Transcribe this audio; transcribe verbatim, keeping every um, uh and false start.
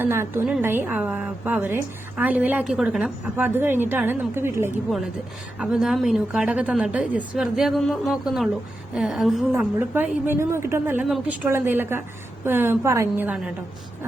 നാത്തൂനുണ്ടായി. അപ്പോൾ അവരെ ആലുവയിലാക്കി കൊടുക്കണം. അപ്പോൾ അത് കഴിഞ്ഞിട്ടാണ് നമുക്ക് വീട്ടിലേക്ക് പോണത്. അപ്പോൾ ഇതാ മെനു കാർഡൊക്കെ തന്നിട്ട് ജസ്റ്റ് വെറുതെ അതൊന്ന് നോക്കുന്നുള്ളൂ. നമ്മളിപ്പോൾ ഈ മെനു നോക്കിയിട്ടൊന്നല്ല, നമുക്ക് ഇഷ്ടമുള്ള എന്തെങ്കിലുമൊക്കെ പറഞ്ഞതാണ് കേട്ടോ.